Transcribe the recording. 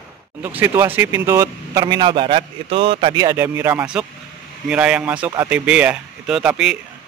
Untuk situasi pintu Terminal Barat itu tadi ada Mira masuk, Mira yang masuk ATB ya, itu tapi